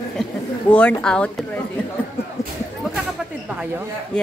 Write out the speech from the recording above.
Worn out. Ready. Magkakapatid ba kayo?